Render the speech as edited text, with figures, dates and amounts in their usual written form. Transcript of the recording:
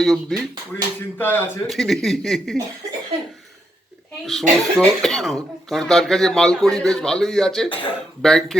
অবধি উনি চিন্তায় আছে। তিনি সমস্ত, কারণ তার কাছে মালকড়ি বেশ ভালোই আছে ব্যাংকে।